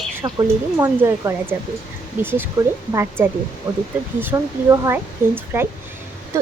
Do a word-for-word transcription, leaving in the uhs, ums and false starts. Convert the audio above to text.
সকলেরই মন জয় করা যাবে, বিশেষ করে বাচ্চাদের, ওদের তো ভীষণ প্রিয় হয় ফ্রেঞ্চ ফ্রাই। তো।